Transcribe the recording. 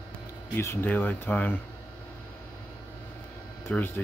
Eastern Daylight Time, Thursday,